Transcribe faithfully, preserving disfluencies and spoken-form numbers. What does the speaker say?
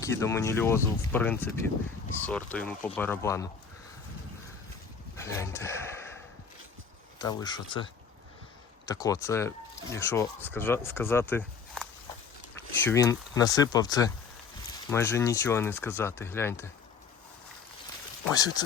До моніліозу, в принципі, сорту йому по барабану. Гляньте. Та ви що, це? Тако, це, якщо сказати, що він насипав, це майже нічого не сказати. Гляньте. Ось оце.